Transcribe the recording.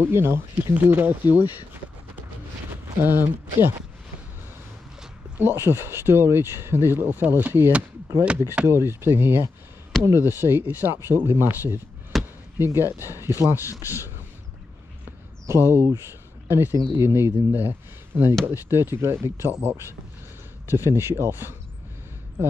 You know, you can do that if you wish. Yeah, lots of storage, and these little fellas here, great big storage thing here under the seat. It's absolutely massive. You can get your flasks, clothes, anything that you need in there, and then you've got this dirty great big top box to finish it off.